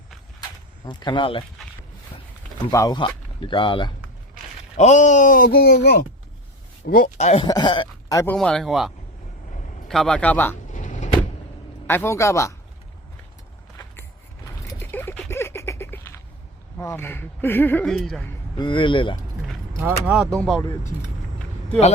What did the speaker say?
ခဏလေးမပါဘူးဟာဒီကားလဲအိုးကိုကိုကိုကို iPhone မှာလေဟိုကခါပါခါပါ iPhone ကပါ။ ဟာမဟုတ်ဘူးသေးတာ။ သေးလေလား။ ငါသုံးပေါက်လေးအကြီး။